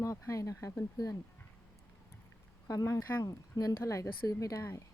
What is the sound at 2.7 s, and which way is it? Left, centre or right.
Speech, left.